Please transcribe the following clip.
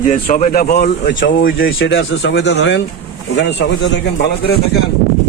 যে সবেদা ফল, ওই যে সেটা আছে সবেদা ধরেন, ওখানে সবেদা দেখেন, ভালো করে দেখেন।